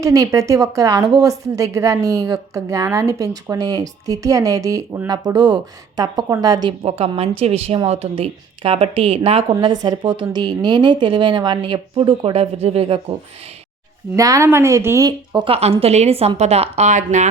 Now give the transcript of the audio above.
ప్రతి ఒక్కరు అనుభవస్తుల దగ్గర నీ యొక్క జ్ఞానాన్ని పెంచుకునే స్థితి అనేది ఉన్నప్పుడు తప్పకుండా అది ఒక మంచి విషయం అవుతుంది. కాబట్టి నాకున్నది సరిపోతుంది, నేనే తెలివైన వాడిని ఎప్పుడూ కూడా విర్రవీగకు. జ్ఞానం అనేది ఒక అంతులేని సంపద. ఆ జ్ఞానం.